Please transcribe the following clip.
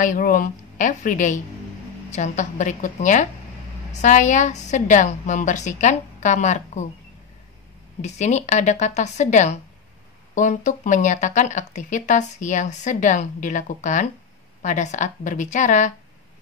Room every day. Contoh berikutnya, saya sedang membersihkan kamarku. Di sini ada kata sedang untuk menyatakan aktivitas yang sedang dilakukan pada saat berbicara.